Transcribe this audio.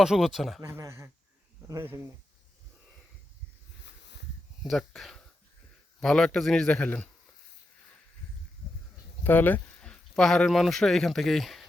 অসুখ হচ্ছে না? না না, অসুখ নেই। যাক, ভালো একটা জিনিস দেখালেন। তাহলে পাহাড়ের মানুষরা এখান থেকেই।